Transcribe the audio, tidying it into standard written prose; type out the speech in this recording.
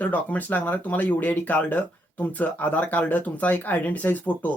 तर डॉक्युमेंट्स लागणार आहे तुम्हाला UDID card, तुमचं आधार कार्ड, तुमचा एक identity size photo.